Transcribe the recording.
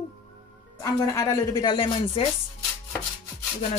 I'm gonna add a little bit of lemon zest. We're gonna